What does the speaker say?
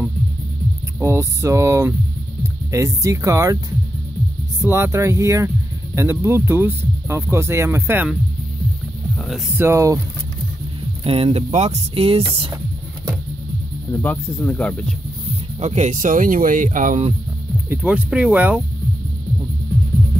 Also SD card slot right here, and the Bluetooth, of course AM FM. And the box is in the garbage. Okay, so anyway, it works pretty well.